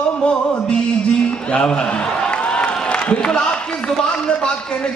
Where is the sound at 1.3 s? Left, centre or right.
Left.